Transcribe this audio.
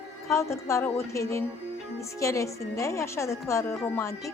Kaldıkları otelin iskelesinde yaşadıkları romantik.